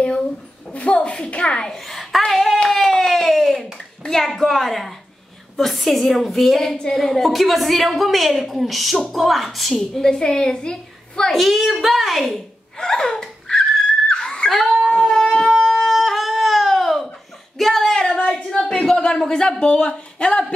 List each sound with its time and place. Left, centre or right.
0.7 s a child's voice: left
1.7 s hands: centre
3.7 s a woman's voice: centre
9.8 s a woman's voice: centre
11.3 s a woman's voice: centre
12.7 s laughter: centre
14.5 s a sound: centre
15.1 s shofar: centre
15.6 s wind instrument: centre
17.6 s a sound: centre
18.1 s a sound: left
18.6 s speech: centre